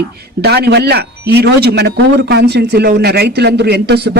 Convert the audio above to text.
దానివల్ల ఈ రోజు మన కోవూరు కాన్స్టిట్యున్సీలో ఉన్న రైతులందరూ ఎంతో శుభ.